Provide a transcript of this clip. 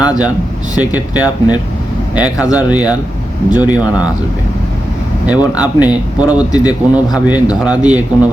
না যান, সেক্ষেত্রে আপনার 1000 রিয়াল জরিমানা আসবে এবং আপনি পরবর্তীতে কোনোভাবে ধরা দিয়ে কোনো।